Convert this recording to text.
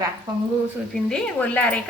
పొంగు చూపింది ఒళ్ళారేక.